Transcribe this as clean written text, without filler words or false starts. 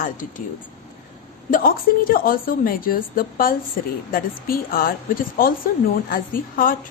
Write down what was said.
Altitudes. The oximeter also measures the pulse rate, that is PR, which is also known as the heart